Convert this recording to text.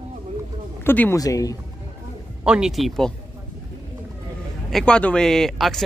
Tutti i musei, ogni tipo. E qua dove Axel.